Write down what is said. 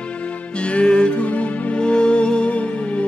ஏதுவோ.